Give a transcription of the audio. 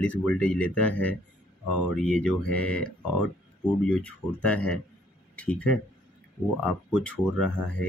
Voltage लेता है और ये जो है आउटपुट जो छोड़ता है, ठीक है, वो आपको छोड़ रहा है।